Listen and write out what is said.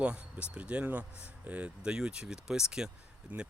Безпредельно, дають відписки. Не.